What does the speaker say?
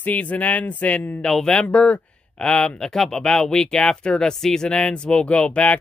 Season ends in November. About a week after the season ends, we'll go back.